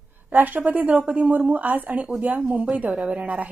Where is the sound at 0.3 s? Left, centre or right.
Right.